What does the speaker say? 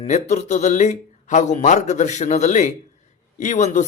ನೇತೃತ್ವದಲ್ಲಿ ಹಾಗೂ ಮಾರ್ಗದರ್ಶನದಲ್ಲಿ ಈ ಒಂದು.